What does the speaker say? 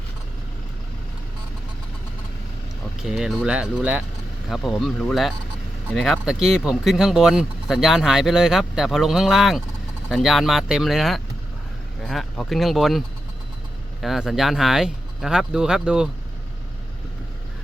โอเค รู้แล้วรู้แล้วครับผมรู้แล้ว เห็นไหมครับตะกี้ผมขึ้นข้างบนสัญญาณหายไปเลยครับ แต่พอลงข้างล่าง สัญญาณมาเต็มเลยนะฮะ นะฮะพอขึ้นข้างบน สัญญาณหายนะครับ ดูครับดู